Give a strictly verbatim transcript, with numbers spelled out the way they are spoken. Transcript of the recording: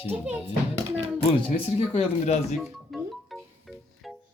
Şimdi bunun içine sirke koyalım birazcık.